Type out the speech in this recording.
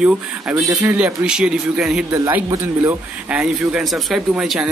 I will definitely appreciate if you can hit the like button below and if you can subscribe to my channel.